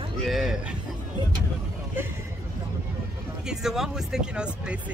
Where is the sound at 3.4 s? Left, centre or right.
Centre.